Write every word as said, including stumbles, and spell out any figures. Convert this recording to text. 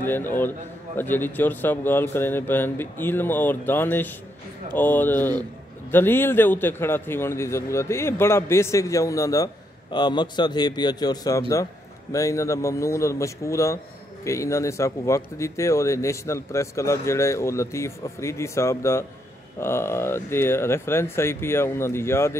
और जेड़ी चौधरी साहब गाल करें पहन भी इल्म और दानिश और दलील दे उत्ते खड़ा थीवण दी ज़रूरत है। ये बड़ा बेसिक जिहा उन्हां दा मकसद है पिया चौधरी साहब दा। मैं इन्हां दा ममनून और मशकूर हाँ कि इन्होंने साकू वक्त दिते और national press club जेड़ा है वो लतीफ़ अफरीदी साहब दा दे रेफरेंस आई पिया उन्हां दी याद।